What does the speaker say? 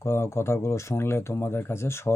কথাগুলো শুনলে তোমাদের কাছে।